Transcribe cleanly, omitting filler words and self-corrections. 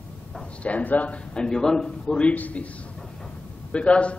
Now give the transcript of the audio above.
stanza and the one who reads this. Because